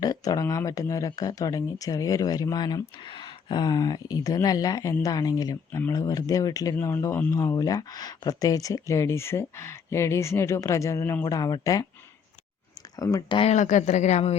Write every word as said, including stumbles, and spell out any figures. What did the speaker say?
തുടങ്ങാൻ പറ്റുന്നവരൊക്കെ തുടങ്ങി ചെറിയൊരു വരുമാനം. ഇതെന്നല്ല, എന്താണെങ്കിലും നമ്മൾ വെറുതെ വീട്ടിലിരുന്നുകൊണ്ട് ഒന്നും ആവില്ല. പ്രത്യേകിച്ച് ലേഡീസ്, ലേഡീസിനൊരു പ്രചോദനം കൂടെ ആവട്ടെ. മിഠായികളൊക്കെ എത്ര ഗ്രാം?